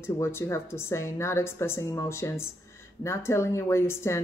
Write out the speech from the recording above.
To what you have to say, not expressing emotions, not telling you where you stand.